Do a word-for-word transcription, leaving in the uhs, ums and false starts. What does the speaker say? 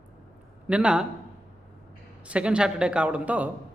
నిన్న second Saturday కావడంతో.